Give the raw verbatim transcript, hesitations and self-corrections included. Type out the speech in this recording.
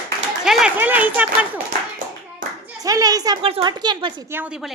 છેલ્લે છેલ્લે હિસાબ કરશું, છેલ્લે હિસાબ કરશું, અટકે ને પછી. ત્યાં સુધી ભલે.